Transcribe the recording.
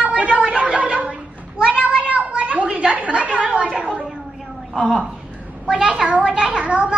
我家，我家，我家，我家。我家，我家，我家。我给你讲，你看他，你看我家。好好。我家小偷，我家小偷。